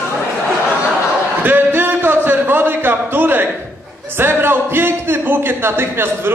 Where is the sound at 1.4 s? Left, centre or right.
Right.